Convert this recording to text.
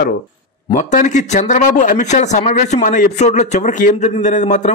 మొత్తానికి చంద్రబాబు అమిత్ షాల సమావేశం అనే ఎపిసోడ్లో చివరికి ఏం జరిగిందనేది మాత్రం.